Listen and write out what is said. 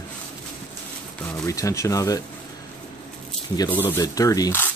Retention of it can get a little bit dirty.